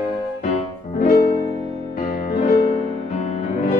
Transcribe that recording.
(no speech)